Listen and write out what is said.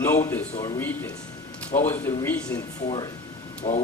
Know this or read this? What was the reason for it? What